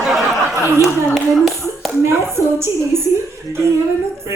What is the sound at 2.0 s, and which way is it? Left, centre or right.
A woman's voice, right.